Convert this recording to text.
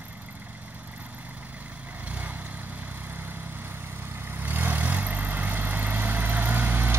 (no speech)